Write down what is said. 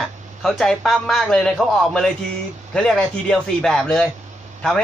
เขาใจป้ำมากเลยนะเขาออกมาเลยทีเขาเรียกอะไรทีเดียว4แบบเลยทำให้